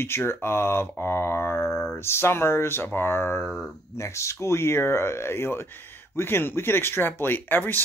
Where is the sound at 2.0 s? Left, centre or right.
Left.